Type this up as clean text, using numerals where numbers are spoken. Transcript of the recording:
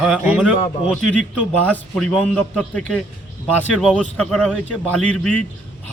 আমাদের অতিরিক্ত বাস পরিবহন দপ্তর থেকে বাসের ব্যবস্থা করা হয়েছে। বালির ব্রিজ,